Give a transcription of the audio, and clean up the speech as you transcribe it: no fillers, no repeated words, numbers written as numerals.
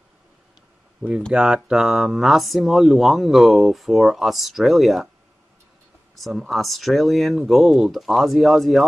We've got Massimo Luongo for Australia. Some Australian gold. Aussie, Aussie,